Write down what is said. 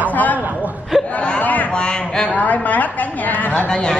Sơn. Hoàng. Rồi mời hết cả nhà. Mời cả nhà.